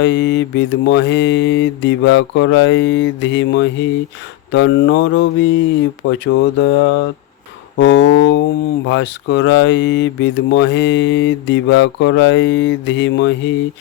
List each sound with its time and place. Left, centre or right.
0.0 s speech: left